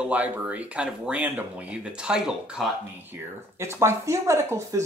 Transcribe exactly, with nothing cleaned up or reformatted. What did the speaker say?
Library, kind of randomly. The title caught me here. It's by theoretical physicist.